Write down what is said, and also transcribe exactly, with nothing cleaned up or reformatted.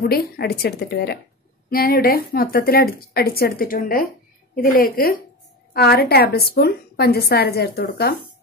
കൂടി അടിച്ചെടുത്തിട്ട് വരാം. ഞാനിവിടെ മൊത്തത്തിൽ അടി അടിച്ചെടുത്തിട്ടുണ്ട്. ഇതിലേക്ക് ആറ് ടേബിൾ സ്പൂൺ പഞ്ചസാര ചേർത്ത് കൊടുക്കാം.